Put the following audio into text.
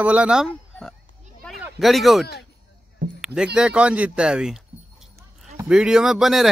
बोला नाम? गड़ीकोट। देखते हैं कौन जीतता है अभी, वीडियो में बने रहे।